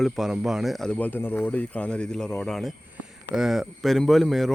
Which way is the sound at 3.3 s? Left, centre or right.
Centre.